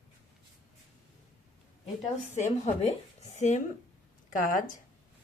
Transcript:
এটাও সেম হবে, সেম কাজ।